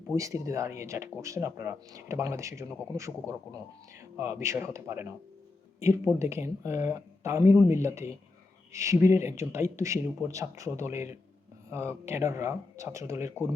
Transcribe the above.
পরিস্থিতিতে দাঁড়িয়ে যেটা করছেন আপনারা, এটা বাংলাদেশের জন্য কখনো সুখকর কোনো বিষয় হতে পারে না। এরপর দেখেন তামিরুল মিল্লাতে শিবিরের একজন দায়িত্বশীল উপর ছাত্রদলের ক্যাডাররা, ছাত্রদলের কর্মী।